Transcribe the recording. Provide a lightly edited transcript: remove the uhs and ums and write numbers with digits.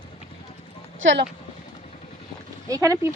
চলো এখানে।